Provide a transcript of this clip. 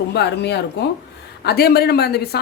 ரொம்ப அருமையாக இருக்கும். அதே மாதிரி நம்ம அந்த